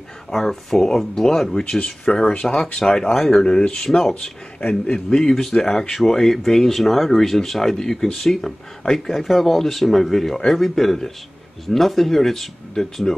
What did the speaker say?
are full of blood, which is ferrous oxide, iron, and it smelts, and it leaves the actual veins and arteries inside that you can see them. I have all this in my video, every bit of this. There's nothing here that's new.